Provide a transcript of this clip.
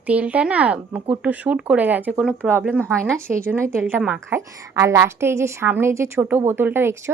তেলটা না কুট্টু স্যুট করে গেছে, কোনো প্রবলেম হয় না, সেই জন্যই তেলটা মাখাই। আর লাস্টে এই যে সামনে যে ছোটো বোতলটা দেখছো,